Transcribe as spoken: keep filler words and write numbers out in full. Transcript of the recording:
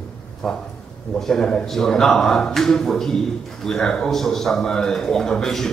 好，我现在来 So now, uh, even for tea, we have also some uh, innovation.